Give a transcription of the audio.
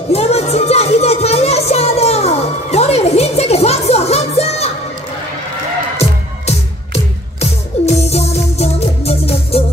여러분 진짜 이제 달려셔야 돼요. 머리를 힘차게 박수 함성. 네가 먼저 놀라지 않고.